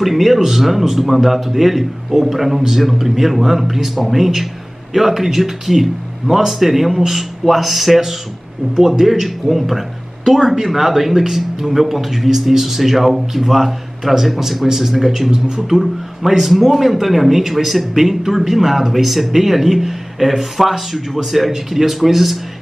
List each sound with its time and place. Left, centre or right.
0.0 s a man's voice: centre
15.3 s speech: right
15.6 s a man's voice: centre